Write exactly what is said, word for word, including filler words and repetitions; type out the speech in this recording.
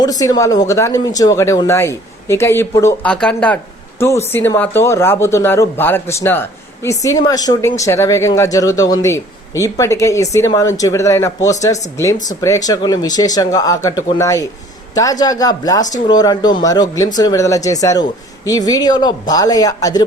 మూడు సినిమాలు ఒకదాన్ని మించి ఒకటి ఉన్నాయి. ఇక ఇప్పుడు అఖండ టూ సినిమాతో రాబోతున్నారు బాలకృష్ణ. ఈ సినిమా షూటింగ్ శరవేగంగా జరుగుతూ ఉంది. ఇప్పటికే ఈ సినిమా నుంచి విడుదలైన పోస్టర్స్, గ్లింప్స్ ప్రేక్షకులను విశేషంగా ఆకట్టుకున్నాయి. తాజాగా బ్లాస్టింగ్ రోర్ అంటూ మరో గ్లింప్స్ ను విడుదల చేశారు. ఈ వీడియోలో బాలయ్య అదిరి.